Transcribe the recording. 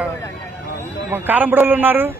కారంపొడి ఉన్నారు.